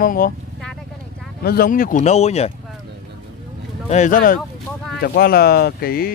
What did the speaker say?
Không có? Nó giống như củ nâu ấy nhỉ? Đây rất là chẳng qua là cái.